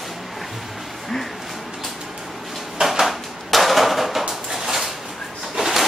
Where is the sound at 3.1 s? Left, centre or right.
Centre.